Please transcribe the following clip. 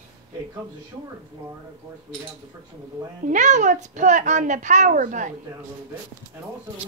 It comes ashore in Florida. Of course, we have the friction with the land. Now let's put on the power button. Down a little bit. And also.